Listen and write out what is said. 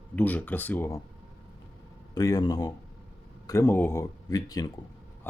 Дуже красивого, приємного кремового відтінку.